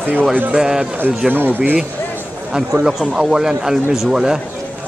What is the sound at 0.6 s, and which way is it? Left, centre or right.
Speech, centre.